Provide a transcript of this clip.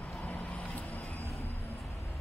(no speech)